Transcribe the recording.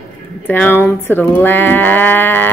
Down to the last.